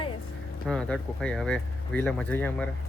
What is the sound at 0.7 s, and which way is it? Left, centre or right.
Speech, centre.